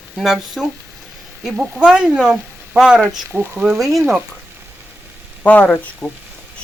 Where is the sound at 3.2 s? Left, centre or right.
Right.